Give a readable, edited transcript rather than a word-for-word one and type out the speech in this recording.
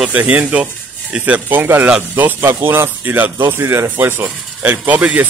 Protegiendo y se pongan las dos vacunas y las dosis de refuerzo. El COVID.